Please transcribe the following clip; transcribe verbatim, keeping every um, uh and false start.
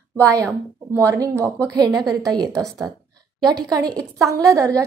व्यायाम, morning walk व खेळण्याकरिता येत असतात. या ठिकाणी एक चांगल्या दर्जा.